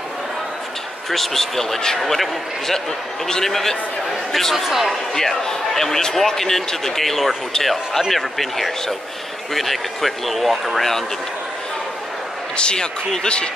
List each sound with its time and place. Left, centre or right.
1.1 s speech: centre
5.1 s speech: centre
12.5 s speech: left